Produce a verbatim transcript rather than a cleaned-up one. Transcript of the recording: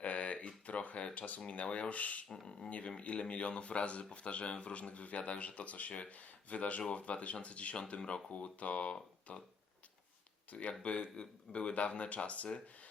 I trochę czasu minęło. Ja już nie wiem, ile milionów razy powtarzałem w różnych wywiadach, że to, co się wydarzyło w dwa tysiące dziesiątym roku, to, to, to jakby były dawne czasy.